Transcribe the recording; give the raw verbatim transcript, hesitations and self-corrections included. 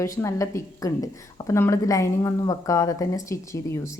അത്യാവശ്യം നല്ല തിക്കുണ്ട്. അപ്പോൾ നമ്മളിത് ലൈനിങ് ഒന്നും വെക്കാതെ തന്നെ സ്റ്റിച്ച് ചെയ്ത് യൂസ്.